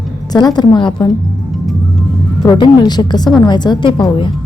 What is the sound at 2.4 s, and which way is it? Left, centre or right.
A woman's voice, centre.